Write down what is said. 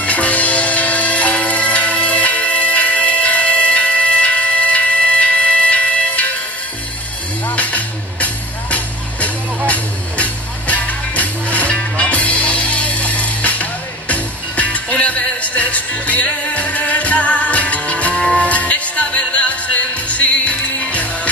Una vez descubierta esta verdad sencilla.